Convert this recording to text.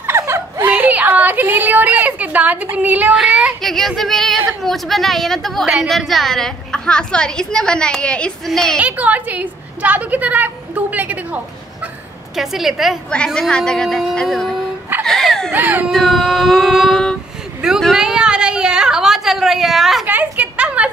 मेरी आंख नीली हो रही है, इसके दांत भी नीले हो रहे हैं। क्योंकि उसने मेरे ये तो पूंछ बनाई है ना, तो वो अंदर जा रहा है। हाँ सॉरी, इसने बनाई है, इसने। एक और चीज, जादू की तरह धूप लेके दिखाओ। कैसे लेते हैं? वो ऐसे हाथ करता है, ऐसे होता है। धूप नहीं आ रही है, हवा चल रही है। गाइस कितना मजा।